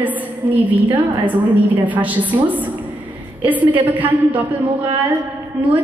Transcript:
Nie wieder, also nie wieder Faschismus, ist mit der bekannten Doppelmoral nur